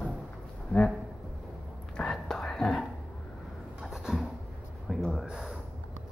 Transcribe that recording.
ね。あれね。ちょっと、はい、です。